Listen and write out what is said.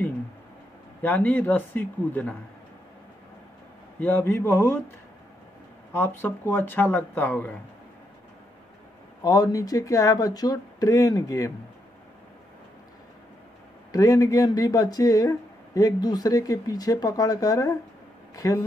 यानी रस्सी कूदना, यह भी बहुत आप सबको अच्छा लगता होगा। और नीचे क्या है बच्चों? Train game. Train game भी बच्चे एक दूसरे के पीछे पकड़कर खेलना।